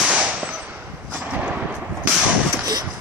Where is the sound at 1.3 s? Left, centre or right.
Right.